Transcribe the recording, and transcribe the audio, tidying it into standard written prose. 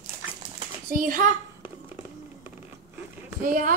So you have.